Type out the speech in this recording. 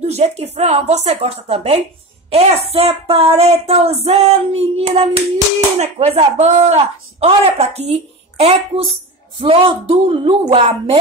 Do jeito que Fran, você gosta também? Eu separei, tô usando, menina, menina, coisa boa. Olha pra aqui, Ekos Flor do Lua.